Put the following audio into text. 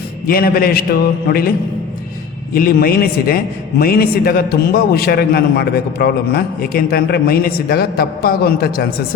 ಎನ ಬೆಲೆ ಎಷ್ಟು ನೋಡಿಲಿ. ಇಲ್ಲಿ ಮೈನಸ್ ಇದೆ. ಮೈನಸ್ ಇದ್ದಾಗ ತುಂಬ ಹುಷಾರಾಗಿ ನಾನು ಮಾಡಬೇಕು ಪ್ರಾಬ್ಲಮ್ನ. ಏಕೆಂತಂದರೆ ಮೈನಸ್ ಇದ್ದಾಗ ತಪ್ಪಾಗುವಂಥ ಚಾನ್ಸಸ್.